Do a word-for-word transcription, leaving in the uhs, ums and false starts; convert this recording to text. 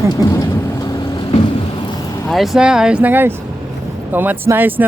Ayos na, ayos na guys. Too much nice na.